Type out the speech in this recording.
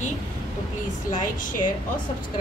तो please like, share और subscribe.